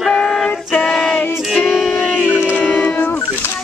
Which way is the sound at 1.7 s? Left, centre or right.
Centre.